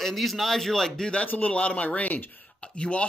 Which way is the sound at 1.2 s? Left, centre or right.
Left.